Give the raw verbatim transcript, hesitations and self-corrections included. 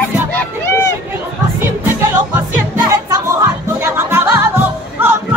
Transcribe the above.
Escuchen que los pacientes, que los pacientes estamos altos, ya hemos acabado.